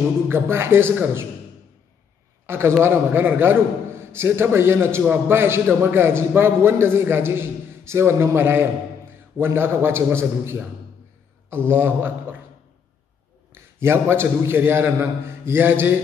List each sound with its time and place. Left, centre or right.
0.3 s a man's voice: right
2.4 s a man's voice: right
13.5 s a man's voice: right